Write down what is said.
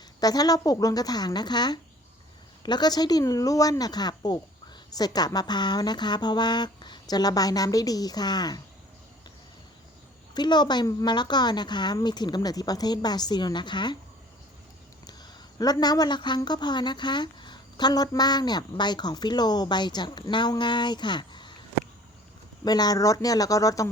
แต่ถ้าเราปลูกลงกระถางนะคะ แล้วก็ใช้ดินร่วนนะคะปลูกใส่กาบมะพร้าวนะคะ เพราะว่าจะระบายน้ำได้ดีค่ะ ฟิโลใบมะละกอนะคะ มีถิ่นกำเนิดที่ประเทศบราซิลนะคะ รดน้ำวันละครั้งก็พอนะคะ ถ้ารดมากเนี่ยใบของฟิโลใบจะเน่าง่ายค่ะ เวลารดเนี่ยเราก็รดตรง